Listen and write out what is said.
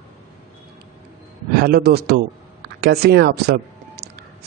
Hello दोस्तों, कैसे हैं आप सब?